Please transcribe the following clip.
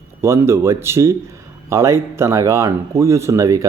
వందు వచ్చి అళైత్తనగాన్ కూయుచున్నవి.